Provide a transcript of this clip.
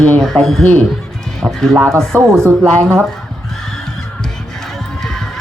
เต็มที่นักกีฬาก็สู้สุดแรงนะครับ